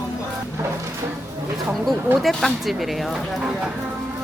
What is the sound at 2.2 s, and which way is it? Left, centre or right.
Speech, centre.